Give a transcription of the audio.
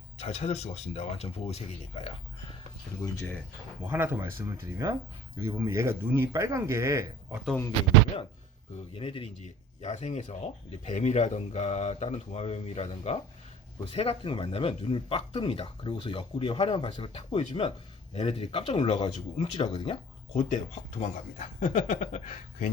잘 찾을 수가 없습니다. 완전 보호색이니까요. 그리고 이제 뭐 하나 더 말씀을 드리면, 여기 보면 얘가 눈이 빨간 게 어떤 게 있냐면, 그 얘네들이 이제 야생에서 이제 뱀이라던가 다른 도마뱀이라던가 그 새 같은 거 만나면 눈을 빡 뜹니다. 그리고서 옆구리에 화려한 발색을 탁 보여주면 얘네들이 깜짝 놀라가지고 움찔하거든요. 그때 확 도망갑니다. 괜히.